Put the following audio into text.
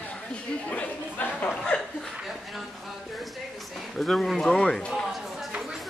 Yep, and on Thursday, the same. Where's everyone going?